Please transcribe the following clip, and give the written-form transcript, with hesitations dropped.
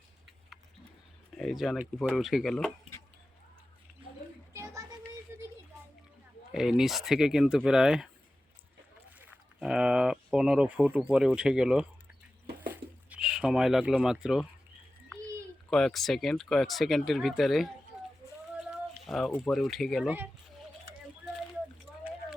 এই যে অনেক উপরে উঠে গেল। এই নিচ থেকে কিন্তু প্রায় 15 ফুট উপরে উঠে গেল। সময় লাগলো মাত্র কয়েক সেকেন্ড, কয়েক সেকেন্ডের ভিতরে উপরে উঠে গেল।